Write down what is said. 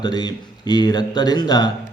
ಈ ರಕ್ತದಿಂದ.